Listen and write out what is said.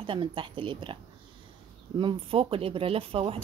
من تحت الإبرة، من فوق الإبرة لفة واحدة.